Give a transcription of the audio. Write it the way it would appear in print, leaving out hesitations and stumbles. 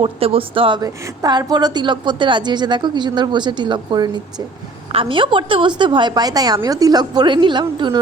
পড়তে বসতে হবে। তারপরও তিলক পরতে রাজি হয়েছে। দেখো কি সুন্দর বসে তিলক পরে নিচ্ছে। আমিও পড়তে বসতে ভয় পাই, তাই আমিও তিলক পরে নিলাম। টুনু।